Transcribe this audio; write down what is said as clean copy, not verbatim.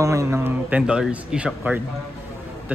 Ngayon ng $10 eShop card.